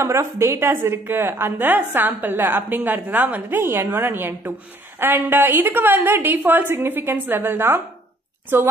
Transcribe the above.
Number of datas இருக்கு அந்த சாம்பிள்ல அப்படிங்கிறது தான் வந்துட்டு N1 and N2. And இதுக்கு வந்து default significance level தான். ஸோ.